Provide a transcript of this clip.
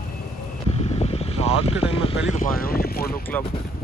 रात के टाइम में पहली दफ़ा आया हूँ ये पोलो क्लब।